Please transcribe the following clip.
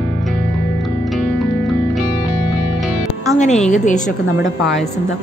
അങ്ങനെ ഏകദേശമൊക്കെ നമ്മുടെ പായസം.